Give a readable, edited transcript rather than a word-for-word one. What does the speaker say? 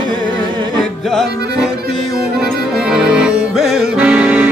da ne bi uveli.